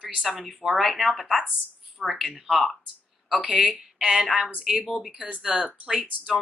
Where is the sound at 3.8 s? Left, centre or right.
Centre.